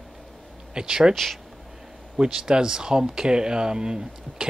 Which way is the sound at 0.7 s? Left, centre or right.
Right.